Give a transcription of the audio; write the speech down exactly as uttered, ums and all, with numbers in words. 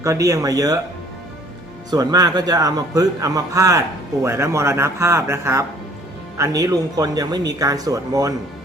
ก็เดี้ยงมาเยอะ ส่วนมากก็จะอัมพฤกษ์อัมพาตป่วยและมรณภาพนะครับ อันนี้ลุงพลยังไม่มีการสวดมนต์